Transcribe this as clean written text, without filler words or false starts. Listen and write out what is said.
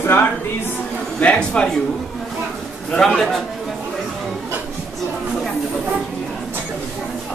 Brought these bags for you from the.